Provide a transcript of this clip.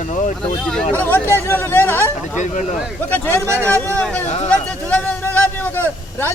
మన ఓట్లు వేసిన వాళ్ళు లేరా? ఒక చైర్మన్ గారిని, ఒక సుధాకర్ గారిని, ఒక.